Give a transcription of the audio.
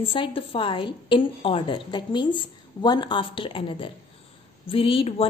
Inside the file in order, that means one after another. We read one.